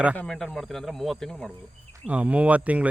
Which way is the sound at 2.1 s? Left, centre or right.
Right.